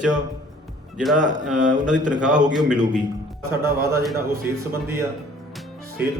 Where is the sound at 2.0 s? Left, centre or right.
Centre.